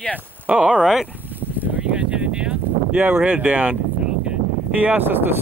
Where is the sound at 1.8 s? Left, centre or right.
Centre.